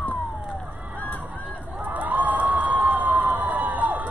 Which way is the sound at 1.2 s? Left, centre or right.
Right.